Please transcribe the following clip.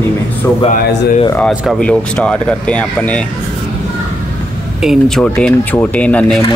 में। So guys, आज का व्लॉग स्टार्ट करते हैं अपने इन छोटे छोटे नन्हे।